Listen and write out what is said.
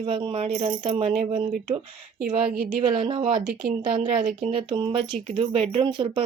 ಇವಾಗ ಮಾಡಿರೋಂಥ ಮನೆ ಬಂದುಬಿಟ್ಟು ಇವಾಗ ಇದ್ದೀವಲ್ಲ ನಾವು, ಅದಕ್ಕಿಂತ ತುಂಬ ಚಿಕ್ಕದು. ಬೆಡ್ರೂಮ್ ಸ್ವಲ್ಪ.